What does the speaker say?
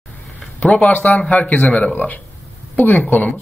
ProPars'tan herkese merhabalar. Bugün konumuz